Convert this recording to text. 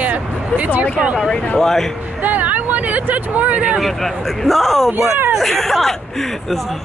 It's your fault right now. Why? That I wanted to touch more of them. No, but Yeah, it's your fault.